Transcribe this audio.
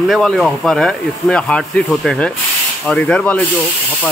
सामने वाले हॉपर है इसमें हार्ड सीट होते हैं और इधर वाले जो हॉपर।